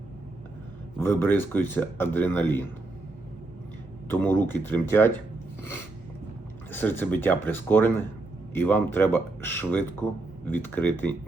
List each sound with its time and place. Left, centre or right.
0.9 s speech: centre
4.1 s speech: centre
6.7 s speech: centre